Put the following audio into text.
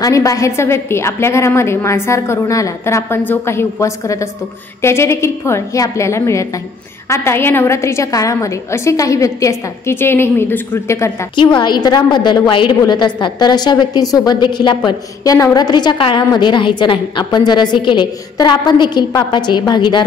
आणि बाहेरचा व्यक्ती आपल्या घरामध्ये मांसाहार करून आला तर आपण जो काही उपवास करत असतो त्याचे देखील फळ हे आपल्याला मिळत नाही. आता या नवरात्रीच्या काळामध्ये असे काही व्यक्ती असतात की जे नेहमी दुष्कृत्य करतात किंवा इतरांबद्दल वाईट बोलत असतात, तर अशा व्यक्तींसोबत देखील आपण या नवरात्रीच्या काळामध्ये राहायचं नाही. आपण जर असे केले तर आपण देखील पापाचे भागीदार.